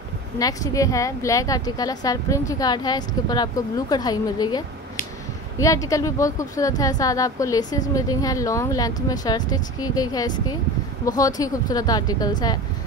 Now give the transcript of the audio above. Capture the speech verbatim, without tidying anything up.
Next ये है black article है, self print jacquard है, इसके ऊपर आपको ब्लू कढ़ाई मिल रही है। ये आर्टिकल भी बहुत खूबसूरत है, साथ आपको लेसेस मिल रही हैं, लॉन्ग लेंथ में शर्ट स्टिच की गई है इसकी। बहुत ही खूबसूरत आर्टिकल्स है।